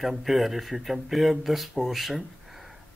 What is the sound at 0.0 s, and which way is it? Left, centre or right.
Speech, centre.